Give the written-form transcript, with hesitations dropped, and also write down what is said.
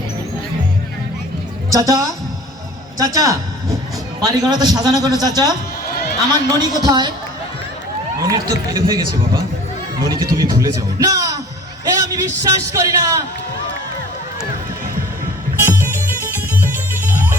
চাচা, চাচা, বাড়ি ঘরে তো সাজানো কেন চাচা? আমার ননি কোথায়? ননির তো বিয়ে হয়ে গেছে বাবা, ননিকে তুমি ভুলে যাও। না, এ আমি বিশ্বাস করি না।